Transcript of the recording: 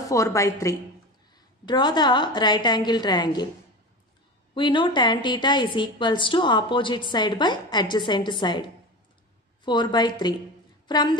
4 by 3. Draw the right angle triangle. We know tan theta is equals to opposite side by adjacent side. 4 by 3. From